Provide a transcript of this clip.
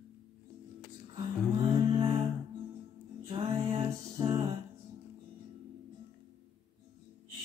So come on, love, dry your eyes.